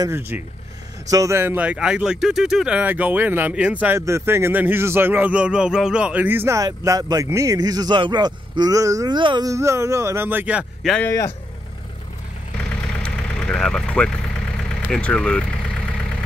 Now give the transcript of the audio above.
Energy. So then, like, I like, doot, doot, doot, and I go in and I'm inside the thing, and then he's just like, rah, rah, rah, rah, rah, and he's not like mean, he's just like, rah, rah, rah, rah, rah, and I'm like, yeah, yeah, yeah, yeah. We're gonna have a quick interlude.